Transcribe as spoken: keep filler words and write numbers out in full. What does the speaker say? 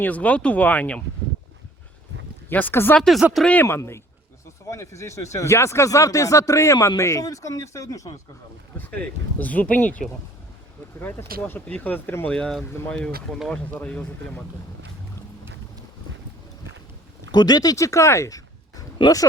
Зґвалтуванням. Я сказав, ти затриманий. Застосування фізичної сили. Я сказав, ти затриманий. А що ви сказали, мені все одно, що ви сказали? Без криків. Зупиніть його. Викликайте сюди, що приїхали, затримали. Я не маю повноважень зараз його затримати. Куди ти тікаєш? Ну що,